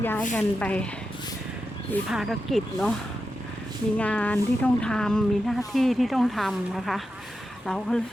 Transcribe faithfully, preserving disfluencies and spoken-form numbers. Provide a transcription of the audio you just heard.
ย้ายกันไป มีภารกิจเนาะ มีงานที่ต้องทำมีหน้าที่ที่ต้องทำนะคะ เราก็